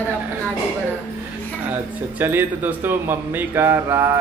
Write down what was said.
अपन आगे बढ़ा। अच्छा चलिए, तो दोस्तों मम्मी का।